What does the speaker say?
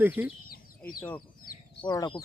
দেখি। এই তো পরোটা খুব।